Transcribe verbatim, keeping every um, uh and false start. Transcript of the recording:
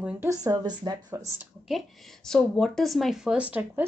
Going to service that first. Okay, so what is my first request?